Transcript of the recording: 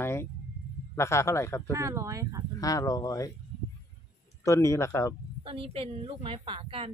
ราคาเท่าไหร่ครับต้นนี้ 500ค่ะ 500ต้นนี้ล่ะครับ ต้นนี้เป็นลูกไม้ป่าก้าน